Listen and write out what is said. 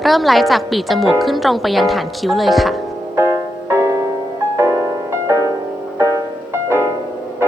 เริ่มไล้จากปีกจมูกขึ้นตรงไปยังฐานคิ้วเลยค่ะ